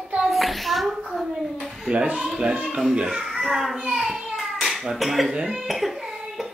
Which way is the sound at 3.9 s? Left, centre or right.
Centre.